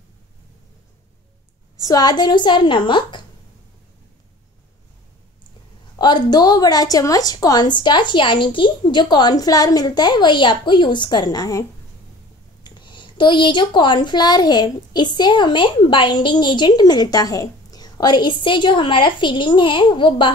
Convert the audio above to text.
स्वाद अनुसार नमक और 2 बड़ा चम्मच कॉर्नस्टार्च, यानी कि जो कॉर्नफ्लावर मिलता है वही आपको यूज़ करना है। तो ये जो कॉर्नफ्लावर है इससे हमें बाइंडिंग एजेंट मिलता है और इससे जो हमारा फिलिंग है वो बाहर।